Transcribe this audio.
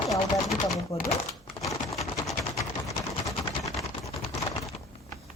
ಯಾವುದಾದ್ರೂ ತಗೋಬೋದು.